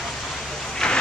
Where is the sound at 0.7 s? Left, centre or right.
Centre.